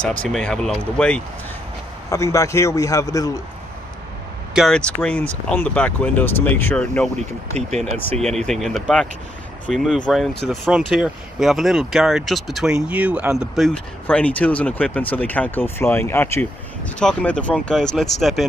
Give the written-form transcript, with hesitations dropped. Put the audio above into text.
Mishaps you may have along the way. Having back here, we have little guard screens on the back windows to make sure nobody can peep in and see anything in the back. If we move round to the front here, we have a little guard just between you and the boot for any tools and equipment so they can't go flying at you. So talking about the front, guys, let's step in.